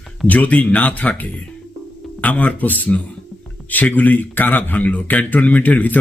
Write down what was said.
যদি না থাকে, আমার প্রশ্ন, সেগুলি কারা ভাঙলো? ক্যান্টনমেন্টের ভিতর।